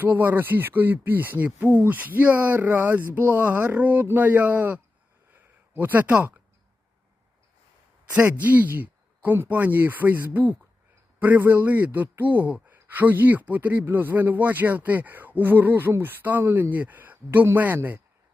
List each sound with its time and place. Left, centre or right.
0.0 s speech: right
5.3 s a sound: right
8.1 s speech: centre